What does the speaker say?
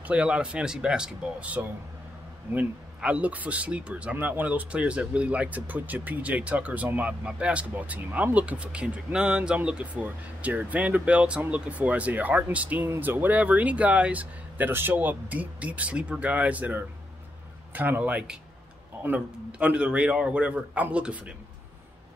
Play a lot of fantasy basketball, so when I look for sleepers, I'm not one of those players that really like to put your PJ Tuckers on my basketball team. I'm looking for Kendrick Nunns. I'm looking for Jared Vanderbilts. I'm looking for Isaiah Hartensteins or whatever. Any guys that'll show up deep, deep sleeper guys that are kind of like under the radar or whatever. I'm looking for them.